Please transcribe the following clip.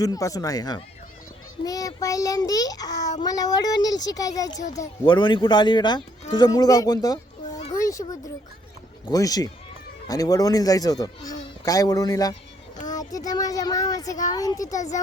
जूनपासून आहे. हां. मी पहिल्यांदी मला वडवणीला शिकायला जायचं होतं. वडवणी कुठं आली बेटा? तुझं मूळ गाव कोणतं? घोणशी बुद्रुक. घोणशी. आणि वडवणीला जायचं होतं. काय वडवणीला? तिथं माझ्या मामाचं गाव आहे आणि तिथं.